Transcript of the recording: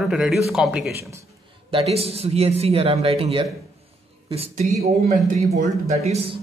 To reduce complications. That is, so here, see here I am writing here is 3 ohm and 3 volt, that is